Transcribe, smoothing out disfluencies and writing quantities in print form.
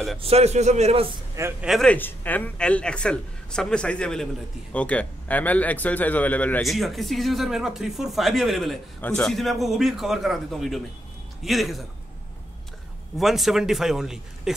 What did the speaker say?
Sir इसमें sir मेरे पास average M L XL सब में साइज अवेलेबल रहती है। Okay, M L XL size available रहेगी। जी हाँ, किसी किसी में सर मेरे पास 3, 4, 5 भी अवेलेबल है। कुछ चीजें मैं आपको वो भी कवर करा देता हूँ वीडियो में। ये देखिए सर 175 ओनली।